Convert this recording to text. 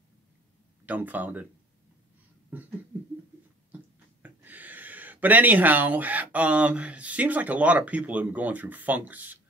Dumbfounded. But anyhow, seems like a lot of people have been going through funks.